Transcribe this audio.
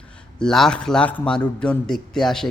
লাখ লাখ মানুষজন দেখতে আসে।